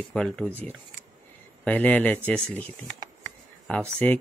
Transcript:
Equal to 0। पहले LHS लिख दी। आप सेक।